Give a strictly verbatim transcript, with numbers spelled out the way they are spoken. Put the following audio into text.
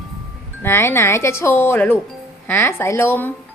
ไหนไหนจะโชว์เหรอลูกหาสายลม